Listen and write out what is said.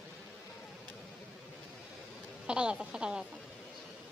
ফেটে গেছে, ফেটে গেছে।